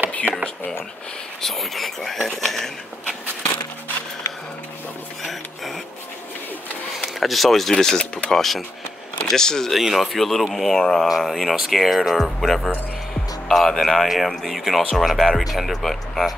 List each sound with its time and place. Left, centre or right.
0.3 s speech: right
1.4 s speech: centre
7.0 s speech: centre
9.7 s speech: centre
11.1 s speech: centre